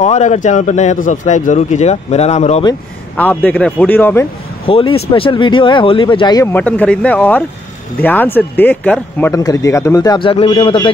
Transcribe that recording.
और अगर चैनल पर नए हैं तो सब्सक्राइब जरूर कीजिएगा। मेरा नाम है रॉबिन, आप देख रहे हैं foodie Robin. Holi special video है, होली पे जाइए मटन खरीदने और ध्यान से देख कर मटन खरीदिएगा। तो मिलते हैं आपसे अगले वीडियो में, तब तक।